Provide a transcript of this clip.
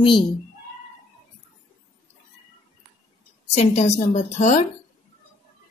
Me. Sentence number third.